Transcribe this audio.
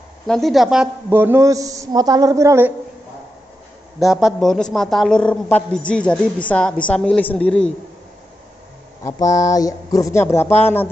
Nanti dapat bonus mata lur piro, Lek? Dapat bonus mata lur 4 biji, jadi bisa milih sendiri. Apa ya, groove-nya berapa nanti.